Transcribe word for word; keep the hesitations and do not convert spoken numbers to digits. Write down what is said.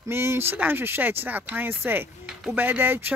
Menhyɛ da nhwehwɛ akyire akwan sɛ wobɛyɛ dɛ atwa.